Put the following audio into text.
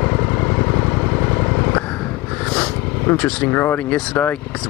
Interesting riding yesterday because